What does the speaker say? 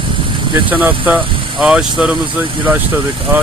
Geçen hafta ağaçlarımızı ilaçladık.